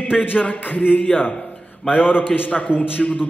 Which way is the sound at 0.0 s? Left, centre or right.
Left.